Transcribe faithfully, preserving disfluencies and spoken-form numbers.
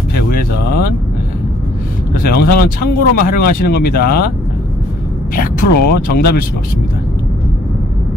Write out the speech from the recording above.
앞에 우회전. 예. 그래서 영상은 참고로만 활용하시는 겁니다. 백 퍼센트 정답일 수는 없습니다.